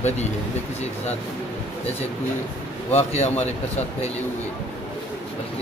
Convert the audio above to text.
बदी है, न किसी के साथ ऐसे कोई वाक़या हमारे साथ पहले हुए, बल्कि।